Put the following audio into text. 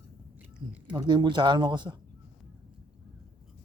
막냉이 물 잘 먹었어.